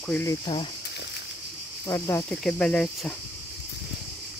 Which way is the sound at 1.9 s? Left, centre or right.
Left.